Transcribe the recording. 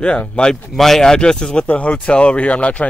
Yeah, my address is with the hotel over here. I'm not trying.